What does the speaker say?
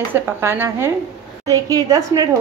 इसे पकाना है। देखिए 10 मिनट हो।